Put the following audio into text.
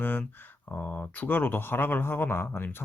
추가로 더 하락을 하거나 아니면